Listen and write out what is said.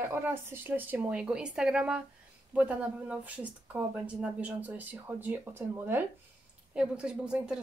Oraz śledźcie mojego Instagrama, bo tam na pewno wszystko będzie na bieżąco, jeśli chodzi o ten model. Jakby ktoś był zainteresowany.